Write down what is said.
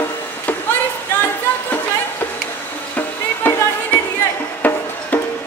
और इस लालसा को जन्म बेपरवाही ने दिया है।